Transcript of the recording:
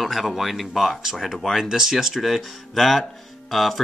Don't have a winding box, so I had to wind this yesterday. That for